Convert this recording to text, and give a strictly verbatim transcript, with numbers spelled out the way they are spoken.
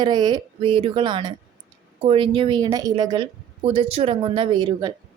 നിറയെ വേരുകളാണ്. കൊഴിഞ്ഞുവീണ ഇലകൾ പുതച്ചുറങ്ങുന്ന വേരുകൾ.